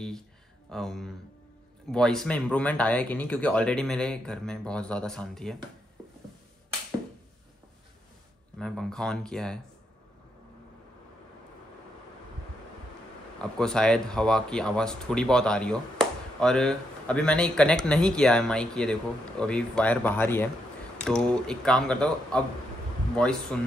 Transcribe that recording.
Voice में improvement आया है कि नहीं, क्योंकि ऑलरेडी मेरे घर में बहुत ज़्यादा शांति है। मैं पंखा ऑन किया है, आपको शायद हवा की आवाज़ थोड़ी बहुत आ रही हो। और अभी मैंने कनेक्ट नहीं किया है माइक, ये देखो अभी वायर बाहर ही है। तो एक काम करता हूँ, अब वॉइस सुन।